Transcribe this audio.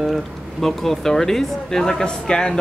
Local authorities. There's like a scandal.